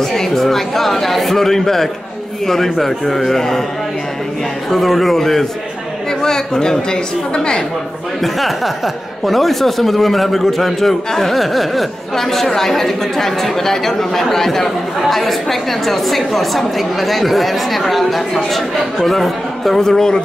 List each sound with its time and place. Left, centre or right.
0.0 s speech: centre
4.6 s a woman's voice: centre
8.2 s a woman's voice: centre
19.8 s speech: centre